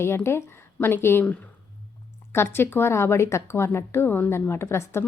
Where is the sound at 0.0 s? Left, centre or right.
Left.